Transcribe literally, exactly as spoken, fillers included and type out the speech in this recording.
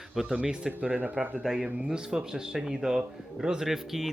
Bo to miejsce, które naprawdę daje mnóstwo przestrzeni do rozrywki.